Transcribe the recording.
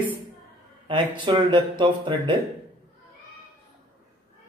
Actual depth of thread.